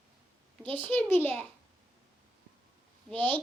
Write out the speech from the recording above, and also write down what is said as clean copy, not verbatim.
Yeşil bile. Ve.